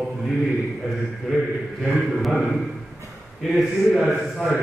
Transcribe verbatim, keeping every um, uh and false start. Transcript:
Of living as a great gentleman in a civilized society.